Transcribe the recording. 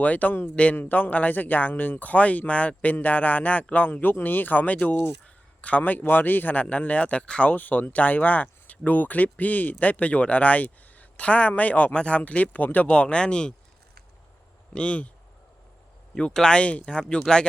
วยต้องเด่นต้องอะไรสักอย่างหนึ่งค่อยมาเป็นดาราหน้ากล้องยุคนี้เขาไม่ดู เขาไม่ worry ขนาดนั้นแล้ว แต่เขาสนใจว่าดูคลิปพี่ได้ประโยชน์อะไร ถ้าไม่ออกมาทำคลิป ผมจะบอกนะนี่ นี่ อยู่ไกลนะครับ อยู่ไกล